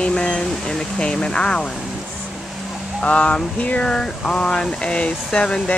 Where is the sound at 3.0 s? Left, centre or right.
Left.